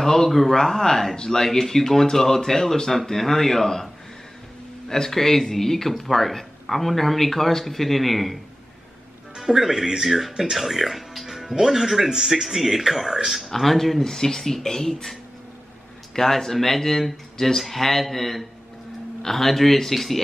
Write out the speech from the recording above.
Whole garage. Like if you go into a hotel or something, huh, y'all? That's crazy. You could park. I wonder how many cars could fit in here. We're gonna make it easier and tell you. 168 cars. 168? Guys, imagine just having 168.